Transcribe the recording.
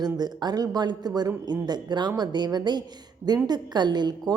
இருந்து அருள்பாலித்து வரும் இந்த கிராம தேவதை திண்டுக்கல்லில்.